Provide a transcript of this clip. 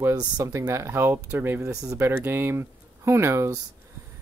Was something that helped, or maybe this is a better game. Who knows?